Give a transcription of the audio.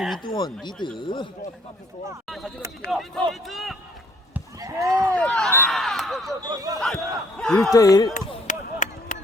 위드원 리드. 1대1.